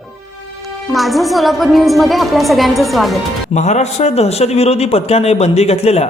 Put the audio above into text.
माझं सोलापूर न्यूजमध्ये आपल्या सगळ्यांचं स्वागत. महाराष्ट्र दहशतविरोधी पथकाने बंदी घातलेल्या.